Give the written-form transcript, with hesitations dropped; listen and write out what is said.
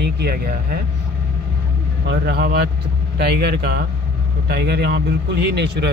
नहीं किया गया है। और रहा बात टाइगर का, तो टाइगर यहाँ बिल्कुल ही नेचुरल।